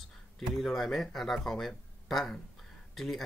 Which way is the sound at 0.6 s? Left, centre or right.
Centre.